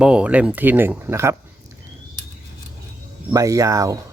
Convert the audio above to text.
โบเล่มที่1นะครับ ใบยาว